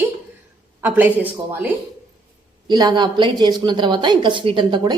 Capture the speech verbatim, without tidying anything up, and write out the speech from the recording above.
Apply చేసుకోవాలి. ఇలాగా apply చేసుకున్న తర్వాత ఇంకా స్వీట్ అంతా కూడా.